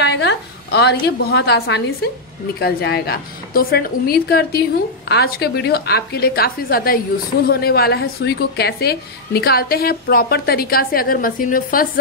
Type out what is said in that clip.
जाएगा और ये बहुत आसानी से निकल जाएगा। तो फ्रेंड उम्मीद करती हूँ आज का वीडियो आपके लिए काफ़ी ज़्यादा यूज़फुल होने वाला है। सुई को कैसे निकालते हैं प्रॉपर तरीका से, अगर मशीन में फंस